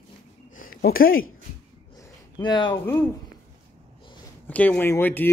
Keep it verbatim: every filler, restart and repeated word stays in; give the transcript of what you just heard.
Okay. Now, who? Okay, Wayne, what do you